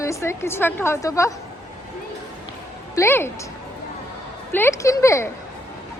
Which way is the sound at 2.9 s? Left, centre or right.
Centre.